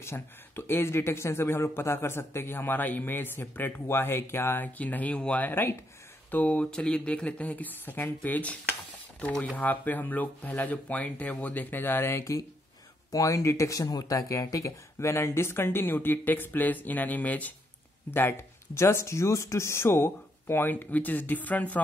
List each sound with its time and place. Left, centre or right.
0.0 s speech: left
4.7 s speech: left
6.3 s speech: centre; by 12.3 s left
13.1 s speech: left
18.1 s speech: left